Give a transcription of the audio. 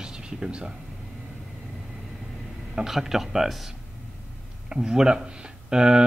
Justifié comme ça. Un tracteur passe. Voilà.